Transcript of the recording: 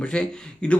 പക്ഷേ ഇത്.